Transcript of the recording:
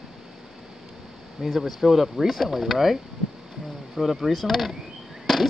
Means it was filled up recently, right? Filled up recently. These